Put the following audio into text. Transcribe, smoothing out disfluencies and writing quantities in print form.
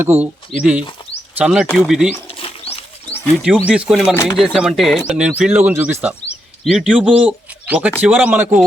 మనకు ఇది సన్న ట్యూబ్. ఇది ఈ ట్యూబ్ తీసుకొని మనం ఏం చేసామంటే, నేను ఫీల్డ్లో గురించి చూపిస్తా. ఈ ట్యూబు ఒక చివర మనకు